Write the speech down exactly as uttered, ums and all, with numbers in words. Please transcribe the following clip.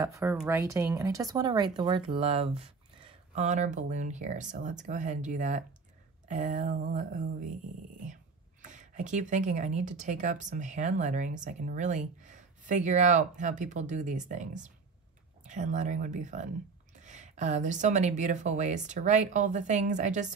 Up for writing, and I just want to write the word love on our balloon here. So let's go ahead and do that. L O V E. I keep thinking I need to take up some hand lettering so I can really figure out how people do these things. Hand lettering would be fun. Uh, there's so many beautiful ways to write all the things. I just